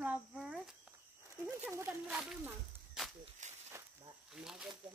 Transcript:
Rubber. Tingnan siyang gutan mo rubber, ma.